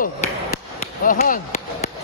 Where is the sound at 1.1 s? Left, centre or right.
Left.